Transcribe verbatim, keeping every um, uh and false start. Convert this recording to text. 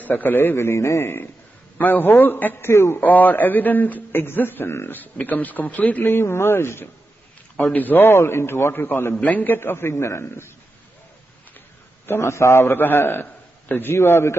Sakale viline. My whole active or evident existence becomes completely merged or dissolved into what we call a blanket of ignorance. Tamasavrataha, the jiva becomes